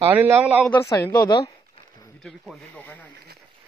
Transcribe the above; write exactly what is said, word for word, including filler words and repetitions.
आणि आम्हाला अगोदर सांगितलं होतं.